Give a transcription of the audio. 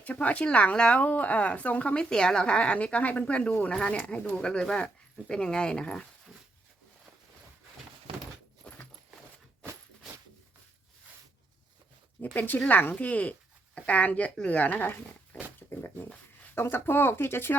เฉพาะชิ้นหลังแล้วทรงเขาไม่เสียหรอคะ อันนี้ก็ให้เพื่อนๆดูนะคะ เนี่ยให้ดูกันเลยว่ามันเป็นยังไงนะคะ นี่เป็นชิ้นหลังที่อาการเยอะเหลือนะคะเนี่ยจะเป็นแบบนี้ ตรงสะโพกที่จะเชื่อม